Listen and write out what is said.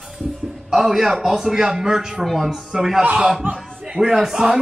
Oh yeah, also we got merch for once. So we have some.